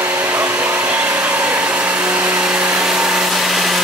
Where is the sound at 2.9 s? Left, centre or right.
Centre.